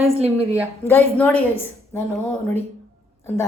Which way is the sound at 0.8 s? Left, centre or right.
Centre.